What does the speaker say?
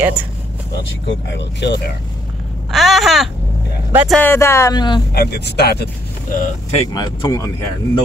It. When she cook, I will kill her. Aha. Yeah. But the And it started take my tongue on her. No.